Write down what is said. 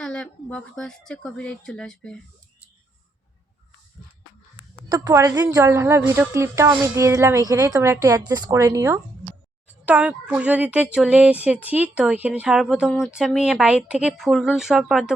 নাহলে বক্স বাজছে, কপিরাইট চলে আসবে। তো পরের দিন জল ঢালার ভিডিও ক্লিপটাও আমি দিয়ে দিলাম এখানেই, তোমরা একটু অ্যাডজাস্ট করে নিও। তো আমি পুজো দিতে চলে এসেছি। তো এখানে সর্বপ্রথম হচ্ছে আমি বাইরে থেকে ফুল টুল সব।